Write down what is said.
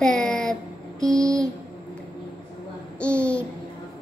Babi.